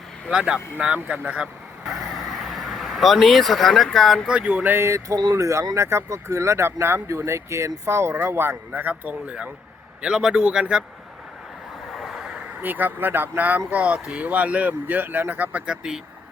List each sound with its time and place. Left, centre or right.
0.3 s speech: centre
0.9 s speech: right
2.4 s speech: centre
4.3 s speech: centre
4.7 s speech: right; by 10.8 s centre
11.9 s vehicle: centre
12.6 s speech: right
15.6 s speech: centre